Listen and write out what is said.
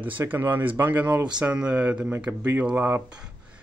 The second one is Bang & Olufsen. They make a Beolab.